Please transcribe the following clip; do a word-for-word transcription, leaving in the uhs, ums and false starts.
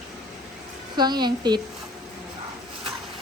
เครื่องยังติด